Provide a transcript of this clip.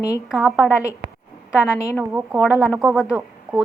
కాపాడాలి. తనని నువ్వు కోడలు అనుకోవద్దు.